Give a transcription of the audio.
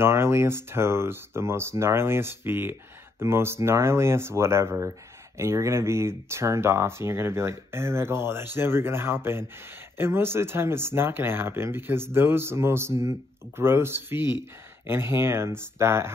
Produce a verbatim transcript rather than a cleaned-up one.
Gnarliest toes, the most gnarliest feet, the most gnarliest whatever, and you're gonna be turned off and you're gonna be like, oh my God, that's never gonna happen. And most of the time it's not gonna happen because those most gross feet and hands that